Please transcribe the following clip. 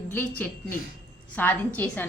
Idli chutney సాధించేసాను.